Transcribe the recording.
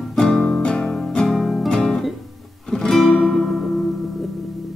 (no speech)